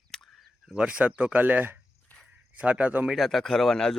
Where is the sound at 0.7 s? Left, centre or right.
Right.